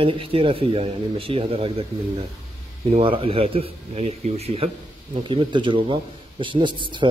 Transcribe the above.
يعني احترافية، يعني ماشي يهضر هكذاك من وراء الهاتف، يعني يحكي واش يحب، donc يمد تجربه باش الناس تستفاد.